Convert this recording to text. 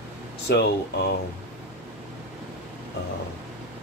So,